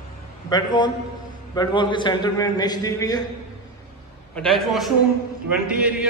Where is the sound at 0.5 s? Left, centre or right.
Centre.